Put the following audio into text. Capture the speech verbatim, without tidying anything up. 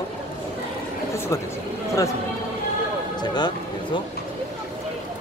회수가 되죠. 사라집니다. 제가 그래서.